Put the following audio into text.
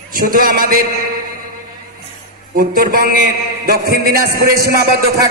শুধু আমাদের উত্তরবঙ্গের দক্ষিণ দিনাজপুরে সীমাবদ্ধ।